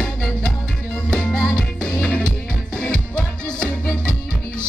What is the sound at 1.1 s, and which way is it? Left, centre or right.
Music, centre.